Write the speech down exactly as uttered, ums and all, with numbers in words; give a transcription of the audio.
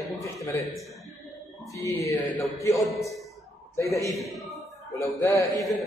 هيكون في احتمالات، في لو K odd تلاقي ده even، ولو ده even.